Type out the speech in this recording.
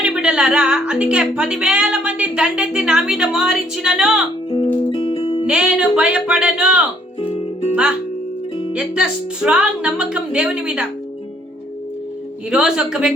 బిడ్డలారా, అందుకే 10,000 మంది దండెత్తి నా మీద మోహరించినను నేను భయపడను. బా, ఎంత స్ట్రాంగ్ నమ్మకం దేవుని మీద. ఈరోజు ఒక వ్యక్తి.